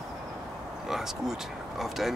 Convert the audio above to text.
Mach's gut. Auf deinen